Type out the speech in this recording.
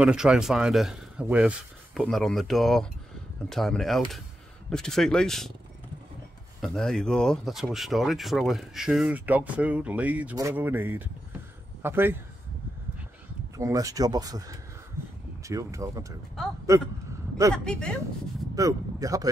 Going to try and find a way of putting that on the door and timing it out. Lift your feet, Lise. And there you go. That's our storage for our shoes, dog food, leads, whatever we need. Happy? One less job off the... To you I'm talking to. Oh. Boo. Boo. Happy, Boo? Boo. You happy?